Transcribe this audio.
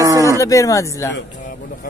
So'radilar, bermadingizlar.